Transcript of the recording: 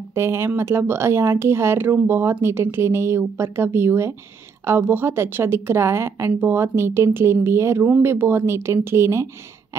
हैं, मतलब यहाँ की हर रूम बहुत neat and clean है। ये ऊपर का व्यू है, बहुत अच्छा दिख रहा है एंड बहुत neat and clean भी है। रूम भी बहुत neat and clean है।